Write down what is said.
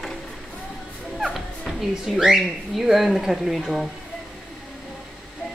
Yes, you own the cutlery drawer.